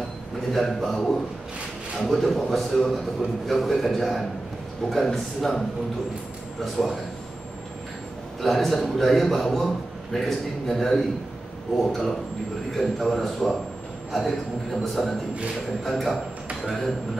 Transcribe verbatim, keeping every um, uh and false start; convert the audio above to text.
Menyedari bahawa anggota penguasa ataupun pegawai kerajaan bukan senang untuk dirasuahkan. Telah ada satu budaya bahawa mereka sendiri menyadari, oh, kalau diberikan tawaran rasuah, ada kemungkinan besar nanti mereka akan ditangkap kerana.